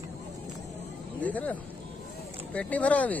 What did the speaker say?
देख रहे हो, पेट नहीं भरा अभी।